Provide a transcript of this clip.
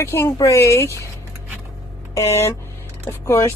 King brake, and of course.